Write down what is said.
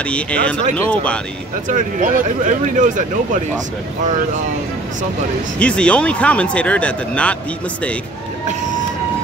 And right, nobody. That's already. Everybody knows that nobodies are somebodies. He's the only commentator that did not beat Mistake.